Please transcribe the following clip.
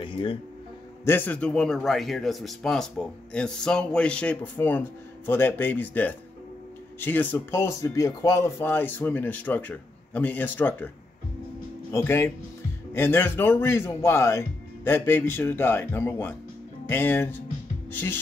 Here. This is the woman right here that's responsible in some way, shape, or form for that baby's death. She is supposed to be a qualified swimming instructor. Okay? And there's no reason why that baby should have died, number one. And she